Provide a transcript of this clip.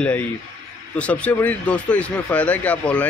आइए। तो सबसे बड़ी दोस्तों इसमें फ़ायदा है कि आप ऑनलाइन।